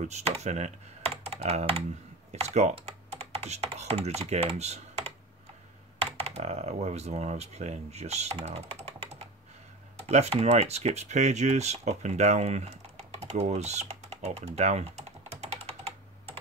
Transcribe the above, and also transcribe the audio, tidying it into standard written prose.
Good stuff in it. It's got just hundreds of games. Where was the one I was playing just now? Left and right skips pages, up and down goes up and down.